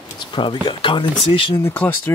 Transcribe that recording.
It's probably got condensation in the cluster.